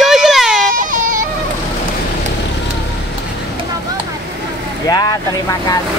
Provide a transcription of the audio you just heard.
Ya, terima kasih.